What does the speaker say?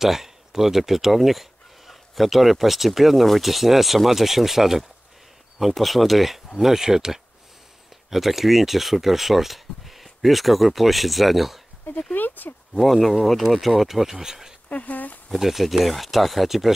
Это плодопитомник, который постепенно вытесняется маточным садом. Вон, посмотри, ну что это? Это Квинти суперсорт. Видишь, какую площадь занял? Это Квинти? Вон, вот. Ага. Вот это дерево. Так, а теперь.